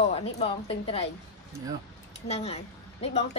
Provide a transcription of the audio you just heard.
អានេះបងទិញត្រី Yeah. ហ្នឹងហើយនេះបង។